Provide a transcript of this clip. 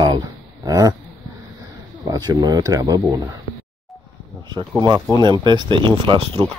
A? Facem noi o treabă bună. Și acum punem peste infrastructură.